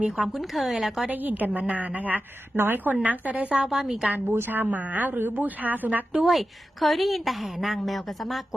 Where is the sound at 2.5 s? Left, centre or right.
Right.